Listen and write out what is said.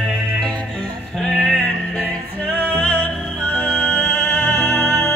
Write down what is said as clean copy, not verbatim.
Thuyền về giấc mơ.